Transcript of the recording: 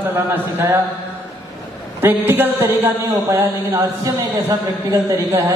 चलाना सिखाया। प्रैक्टिकल तरीका नहीं हो पाया, लेकिन आरसीएम एक ऐसा प्रैक्टिकल तरीका है।